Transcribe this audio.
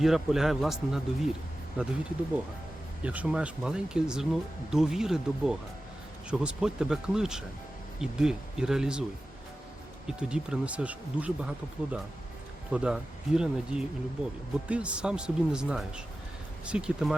Віра полягає, власне, на довірі до Бога. Якщо маєш маленьке зерно довіри до Бога, що Господь тебе кличе, іди і реалізуй. І тоді принесеш дуже багато плода, плода віри, надії і любові. Бо ти сам собі не знаєш, скільки ти маєш.